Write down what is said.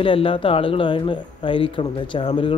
അല്ലാത്ത ആളുകളായിരിക്കണം. ചാമലുകൾ.